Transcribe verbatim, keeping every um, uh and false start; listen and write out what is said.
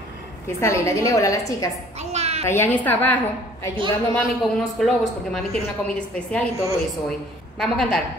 Aquí está Leila, dile hola a las chicas. Hola. Ryan está abajo ayudando a mami con unos globos porque mami tiene una comida especial y todo eso hoy. Vamos a cantar.